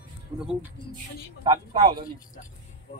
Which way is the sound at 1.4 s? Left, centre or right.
Centre.